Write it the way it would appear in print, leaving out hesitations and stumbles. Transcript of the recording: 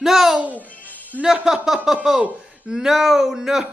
No! No! No, no,